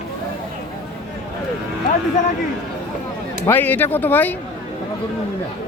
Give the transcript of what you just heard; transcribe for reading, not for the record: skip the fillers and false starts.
ভাই, এটা কত ভাই?